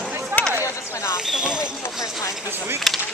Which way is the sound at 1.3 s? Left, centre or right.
Centre.